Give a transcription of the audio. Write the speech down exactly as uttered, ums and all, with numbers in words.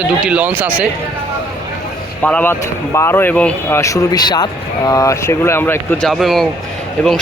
দুটি লঞ্চ আছে, পারাবাত বারো এবং সুরভি সাত, সেগুলো আমরা একটু যাব এবং এবং।